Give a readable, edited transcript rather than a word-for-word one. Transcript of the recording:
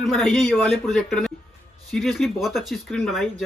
बनाई है ये वाले प्रोजेक्टर ने, सीरियसली बहुत अच्छी स्क्रीन बनाई।